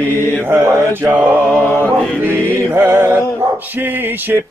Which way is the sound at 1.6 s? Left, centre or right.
Left.